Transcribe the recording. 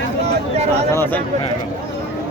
ভালো আছেন? হ্যাঁ।